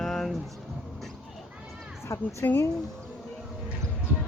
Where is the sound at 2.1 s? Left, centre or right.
Left.